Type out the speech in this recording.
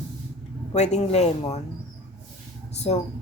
Pwedeng lemon. So,